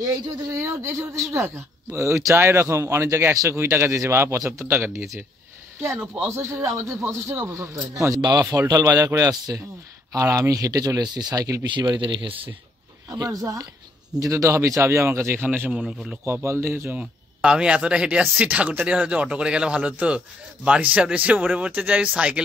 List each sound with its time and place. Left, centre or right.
0.6 s speech: right
8.2 s speech: right
8.6 s speech: right
10.1 s speech: right
10.5 s speech: right
11.6 s speech: right
13.1 s speech: right
15.8 s speech: centre
16.3 s speech: right
17.0 s speech: centre